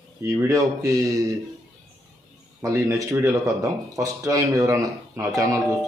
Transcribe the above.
ఈ వీడియోకి మళ్ళీ నెక్స్ట్ వీడియోలోకి వద్దాం. ఫస్ట్ టైం ఎవరైనా నా ఛానల్ చూస్తూ